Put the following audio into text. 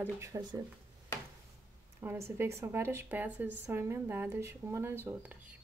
De fazer. Olha, você vê que são várias peças e são emendadas uma nas outras.